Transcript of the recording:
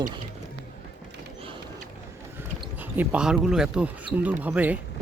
এই পাহাড়গুলো এত সুন্দরভাবে।